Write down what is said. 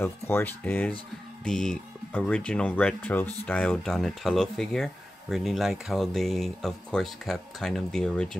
Of course, is the original retro style Donatello figure. Really like how they, of course, kept kind of the original.